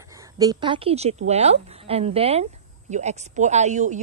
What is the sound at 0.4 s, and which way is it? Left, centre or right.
A woman's voice, centre.